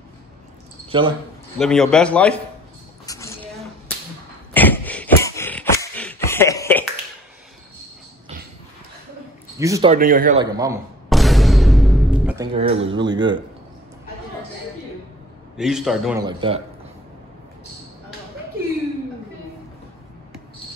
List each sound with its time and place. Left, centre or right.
0.8 s speech: centre
1.6 s a man's voice: centre
3.1 s a sound: centre
9.6 s speech: centre
10.4 s music: centre
12.5 s speech: centre
15.5 s a man's voice: centre